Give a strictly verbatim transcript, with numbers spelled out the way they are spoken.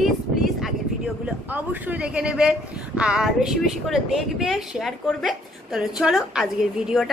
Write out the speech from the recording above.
Please please আগের ভিডিওগুলো অবশ্যই দেখে নেবে আর বেশি বেশি করে দেখবে, শেয়ার করবে। তাহলে চলো আজকের ভিডিওটা।